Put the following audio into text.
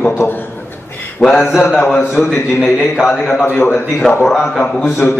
Kutub. Wa anzalnaa, waan soo dejinnay, ilayka adiga nabiow, addikra, qur-aankan kugu soo.